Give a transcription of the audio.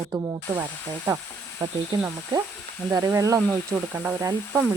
മൂത്ത് മൂത്ത് വരട്ടെ കേട്ടോ. അപ്പോഴത്തേക്കും നമുക്ക് എന്താ പറയുക, വെള്ളമൊന്നും ഒഴിച്ചു കൊടുക്കണ്ട, ഒരല്പം.